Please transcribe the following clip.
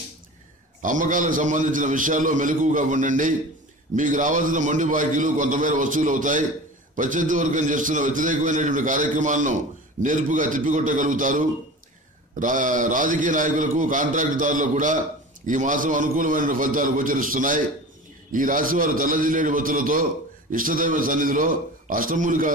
అమ్మకాలకు సంబంధించిన విషయాల్లో మెలకువగా ఉండండి. మీకు రావాల్సిన మొండి బాకీలు కొంతమేర వసూలు అవుతాయి. ప్రత్యర్థి వర్గం చేస్తున్న వ్యతిరేకమైనటువంటి కార్యక్రమాలను నేర్పుగా తిప్పికొట్టగలుగుతారు. రాజకీయ నాయకులకు, కాంట్రాక్టుదారులకు కూడా ఈ మాసం అనుకూలమైన ఫలితాలు గోచరిస్తున్నాయి. ఈ రాశివారు తెల్లజిల్లేడు ఒత్తులతో ఇష్టదైవ సన్నిధిలో అష్టమూలిక.